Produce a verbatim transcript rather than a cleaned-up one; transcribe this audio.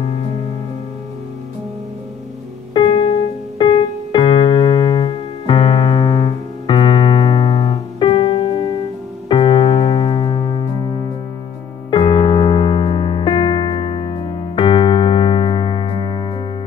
(no speech)